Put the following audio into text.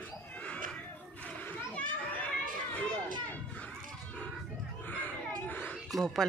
Bhopal.